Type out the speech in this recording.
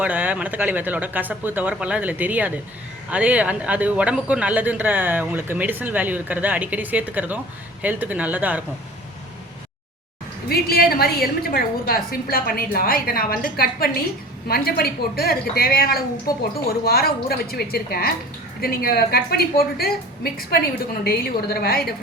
மணத்தக்காளி வத்தலோட கசப்பு துவர்ப்பெல்லாம் இதில் தெரியாது. அது உடம்புக்கும் நல்லதுன்ற உங்களுக்கு மெடிசனல் வேல்யூ இருக்கிறத அடிக்கடி சேர்த்துக்கிறதும் ஹெல்த்துக்கு நல்லதாக இருக்கும். வீட்லேயே இந்த மாதிரி எலுமிச்சம்பழ ஊறுகாய் சிம்பிளாக பண்ணிடலாம். இதை நான் வந்து கட் பண்ணி மஞ்சப்பொடி போட்டு அதுக்கு தேவையான அளவு உப்பை போட்டு ஒரு வாரம் ஊற வச்சு வச்சுருக்கேன். இதை நீங்கள் கட் பண்ணி போட்டுட்டு மிக்ஸ் பண்ணி விட்டுக்கணும் டெய்லி ஒரு தடவை. இதை.